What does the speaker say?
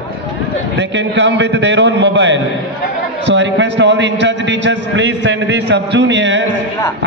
They can come with their own mobile. So I request all the in-charge teachers, please send the sub-juniors.